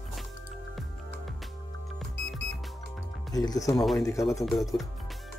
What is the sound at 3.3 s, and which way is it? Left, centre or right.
Speech, centre.